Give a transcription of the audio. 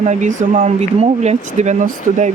На візу вам відмовлять 99.